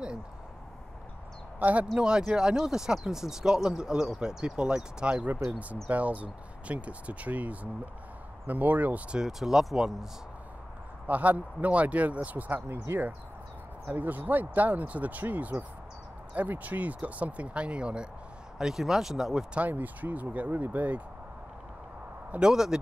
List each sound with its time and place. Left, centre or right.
1.6 s speech: right
2.0 s speech: centre
5.2 s speech: right
9.1 s speech: centre
11.1 s speech: right
12.9 s speech: right
13.9 s speech: right
18.6 s speech: centre
19.7 s speech: right
22.4 s speech: centre